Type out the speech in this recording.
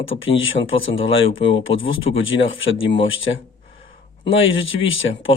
No to 50% oleju było po 200 godzinach w przednim moście. No i rzeczywiście.